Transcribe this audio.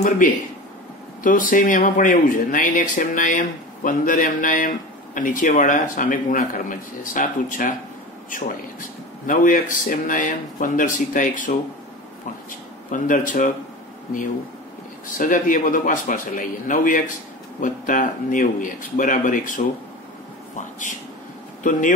Number 2, તો same એમાં પણ એવું છે, 9x એમના એમ, 15 એમના એમ, નીચેવાળા સામે ગુણાકારમાં છે, 7 ઓછા 6x, 9x એમના એમ, 15 સીતા 105, 15 6 90 એક્સ. સજાતીય પદો પાસ પાસે લઈએ, 9x વત્તા 90x બરાબર 105. તો 90.